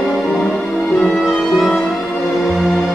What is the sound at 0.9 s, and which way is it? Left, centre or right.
Music, centre.